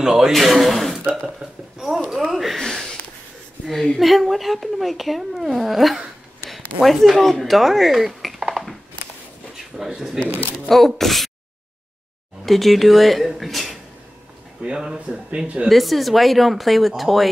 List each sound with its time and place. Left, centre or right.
0.0 s speech: centre
0.3 s a woman's voice: centre
1.4 s speech: right
2.0 s a woman's voice: centre
4.0 s a woman's voice: centre
9.8 s speech: centre
10.7 s a woman's voice: centre
12.4 s a woman's voice: centre
14.6 s speech: right
15.7 s a woman's voice: centre